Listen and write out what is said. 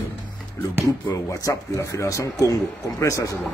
Le groupe WhatsApp de la Fédération Kongo. Comprenez ça, chers amis.